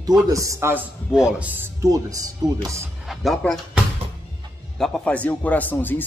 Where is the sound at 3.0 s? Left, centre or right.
Centre.